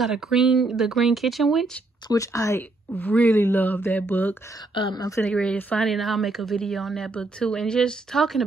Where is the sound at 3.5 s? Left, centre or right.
Left.